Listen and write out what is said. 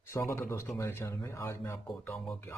स्वागत है दोस्तों मेरे चैनल में। आज मैं आपको बताऊंगा कि